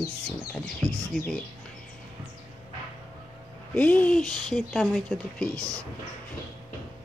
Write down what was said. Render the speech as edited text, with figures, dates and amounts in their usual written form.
Em cima tá difícil de ver. Ixi, tá muito difícil.